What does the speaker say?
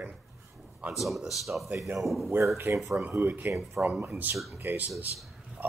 On some of this stuff. They know where it came from, who it came from in certain cases.